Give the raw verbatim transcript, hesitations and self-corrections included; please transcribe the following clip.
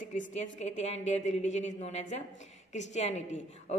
Christians कहते हैं and their the religion is known as a Christianity. और।